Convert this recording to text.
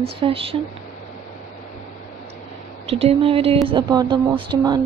Fashion. Today my video is about the most demanded.